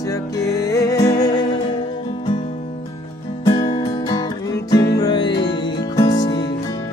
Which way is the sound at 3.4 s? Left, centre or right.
Centre.